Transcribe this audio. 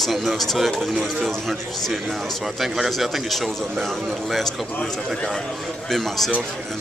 Something else to it because, you know, it feels 100% now. So I think, like I said, I think it shows up now. You know, the last couple of weeks, I think I've been myself, and